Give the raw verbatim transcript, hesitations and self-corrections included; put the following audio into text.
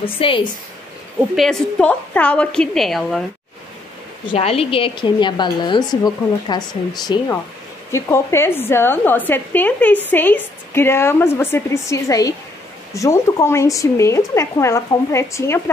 Vocês, o peso total aqui dela. Já liguei aqui a minha balança e vou colocar certinho, ó. Ficou pesando, ó, setenta e seis gramas. Você precisa aí, junto com o enchimento, né, com ela completinha, pra